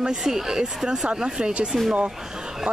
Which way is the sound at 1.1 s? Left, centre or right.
Right.